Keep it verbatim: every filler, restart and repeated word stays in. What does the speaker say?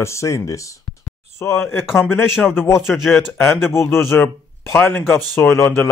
Seeing this. So a combination of the water jet and the bulldozer piling up soil on the